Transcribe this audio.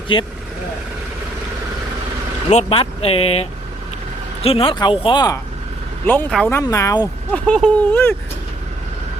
จิต รถบัส ขึ้นฮอดเขาค้อ ลงเขาน้ำหนาว โอ้โห